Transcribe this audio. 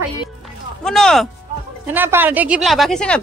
मुनु, नोंना birthday gift लाबोआखै जोङो।